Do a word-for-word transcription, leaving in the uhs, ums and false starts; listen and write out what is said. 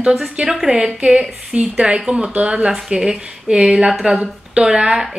Entonces quiero creer que sí trae como todas las que eh, la traductora.